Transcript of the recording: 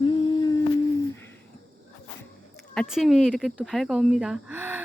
아침이 이렇게 또 밝아옵니다.